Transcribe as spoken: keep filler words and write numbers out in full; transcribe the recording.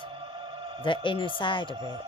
The inner side of it.